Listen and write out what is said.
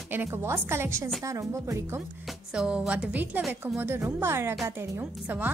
எனக்கு வாஸ் கலெக்ஷன்ஸ்னால் ரொம்ப பிடிக்கும். ஸோ அது வீட்டில் வைக்கும் போது ரொம்ப அழகாக தெரியும். ஸோ.